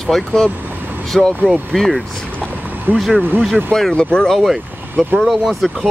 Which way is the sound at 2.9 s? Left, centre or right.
Right.